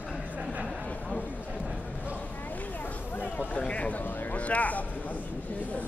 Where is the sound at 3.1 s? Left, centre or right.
Left.